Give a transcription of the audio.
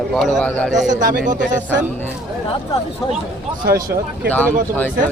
বড় বাজারে মেন গেটের সামনে। 600। দাম 600।